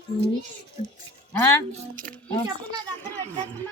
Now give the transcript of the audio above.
ఆ?